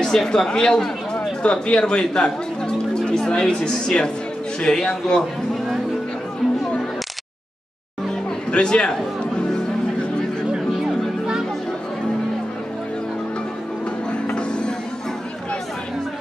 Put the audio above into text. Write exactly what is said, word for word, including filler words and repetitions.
Все, кто пел, кто первый, так, и становитесь все в шеренгу. Друзья,